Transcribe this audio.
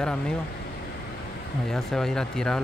Amigo, allá se va a ir a tirar.